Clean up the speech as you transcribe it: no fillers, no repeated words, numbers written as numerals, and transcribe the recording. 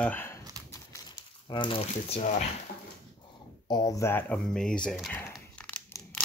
I don't know if it's all that amazing.